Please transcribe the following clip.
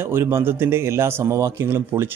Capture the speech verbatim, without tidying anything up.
ഒരു ബന്ധത്തിന്റെ എല്ലാ സമവാക്യങ്ങളും പൊളിച്ചു.